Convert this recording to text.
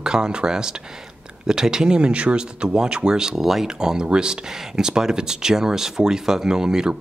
Contrast, the titanium ensures that the watch wears light on the wrist in spite of its generous 45mm.